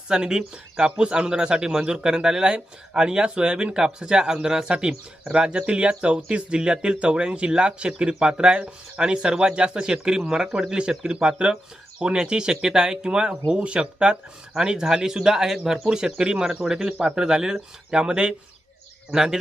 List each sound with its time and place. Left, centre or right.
0.1 s speech: centre